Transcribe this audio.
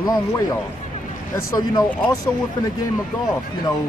Long way off. And so, you know, also within the game of golf, you know,